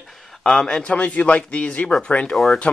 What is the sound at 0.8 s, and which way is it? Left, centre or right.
Speech, left.